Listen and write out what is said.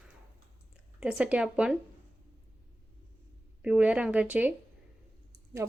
त्यासाठी आपण पिवळ्या रंगाचे.